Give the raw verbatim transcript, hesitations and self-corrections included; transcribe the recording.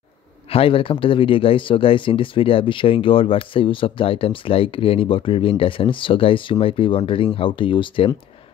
Hi, welcome to the video guys. So guys, in this video I'll be showing you all what's the use of the items like Rainy Bottle, Wind Essence. So guys, you might be wondering how to use them.